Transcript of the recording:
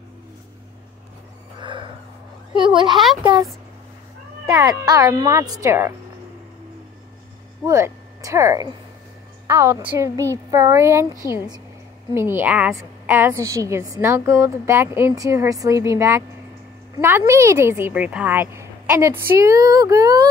Who would have guessed that our monster would turn out to be furry and cute? Minnie asked as she snuggled back into her sleeping bag. Not me, Daisy replied. And the two girls